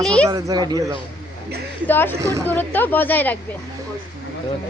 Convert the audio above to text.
জায়গায় নিয়ে যাবো। 10 ফুট দূরত্ব বজায় রাখবেন।